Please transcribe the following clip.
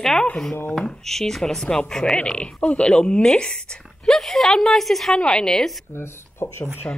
Cologne. She's going to smell pretty. Oh, we've got a little mist. Look at how nice his handwriting is. Let's pop some